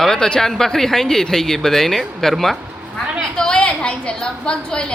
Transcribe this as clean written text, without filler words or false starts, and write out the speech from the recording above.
હવે તો ચાંદ ભાખરી હાંજે થઈ ગઈ બધાયને ઘરમાં. તો હોય જ હાઈ છે, લગભગ જોઈ લે.